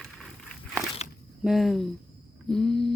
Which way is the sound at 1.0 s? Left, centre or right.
Left.